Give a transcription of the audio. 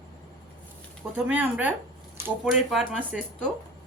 প্রথমে আমরা ওপরের পার্ট মানে সেস্তো।